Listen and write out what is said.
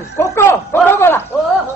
Coca Cola.